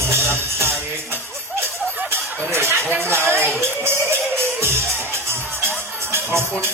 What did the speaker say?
กำลังใจกับ พระเอกของเรา ขอบคุณ